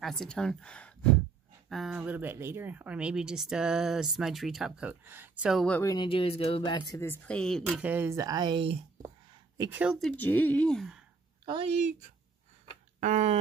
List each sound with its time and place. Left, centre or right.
0.0 s speech: centre
9.6 s speech: centre
11.4 s speech: right
13.0 s speech: right